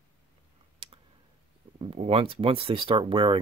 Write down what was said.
Once they start wearing